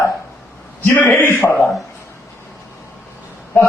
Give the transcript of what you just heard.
निमगेही स्पर्धा नाही. त्या.